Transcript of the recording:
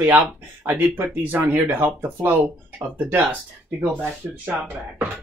I did put these on here to help the flow of the dust to go back to the shop vac.